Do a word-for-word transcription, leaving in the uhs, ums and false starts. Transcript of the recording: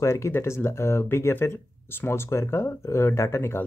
की, that is big या फिर स्मॉल स्क्वायर का डाटा निकाल।